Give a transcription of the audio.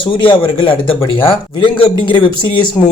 சூர்யா அவர்கள் அடுத்தபடியா விலங்கு அப்படிங்கிற வெப் சீரிஸ்.